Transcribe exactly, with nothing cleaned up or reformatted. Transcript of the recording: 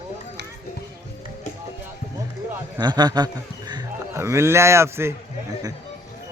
मिलने आए आपसे.